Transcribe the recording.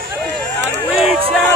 And we shall.